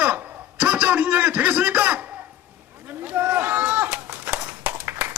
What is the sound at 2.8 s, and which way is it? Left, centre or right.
Run, right.